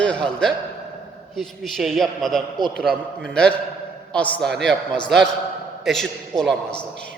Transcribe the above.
Halde hiçbir şey yapmadan oturan müminler asla ne yapmazlar? Eşit olamazlar.